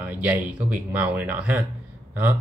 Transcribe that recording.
dày, có viền màu này nọ ha. Đó.